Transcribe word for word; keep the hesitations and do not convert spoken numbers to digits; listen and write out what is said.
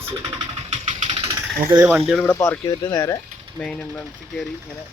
നമുക്കിത് വണ്ടികൾ ഇവിടെ പാർക്ക് ചെയ്തിട്ട് നേരെ മെയിൻ എൻട്രൻസിൽ കയറി ഇങ്ങനെ.